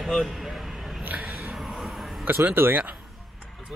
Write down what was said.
Hơn. Cần số điện tử anh ạ.